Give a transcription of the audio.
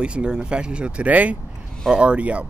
Releasing during the fashion show today are already out.